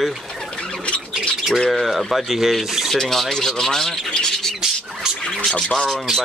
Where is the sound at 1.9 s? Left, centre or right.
Centre.